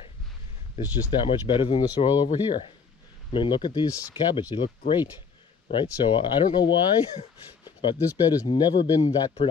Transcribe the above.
is just that much better than the soil over here. I mean, look at these cabbage. They look great, right? So I don't know why, but this bed has never been that productive.